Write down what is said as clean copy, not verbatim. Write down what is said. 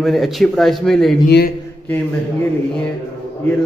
मैंने अच्छी प्राइस में ले लिए कि महंगे लिए हैं। ये।